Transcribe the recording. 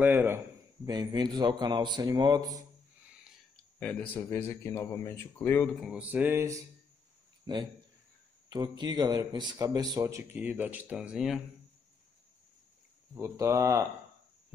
Galera, bem-vindos ao canal Ceni Motos. Dessa vez aqui novamente o Cleudo com vocês, né? Tô aqui, galera, com esse cabeçote aqui da Titanzinha. Vou tá